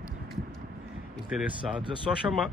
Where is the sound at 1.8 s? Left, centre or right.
Centre.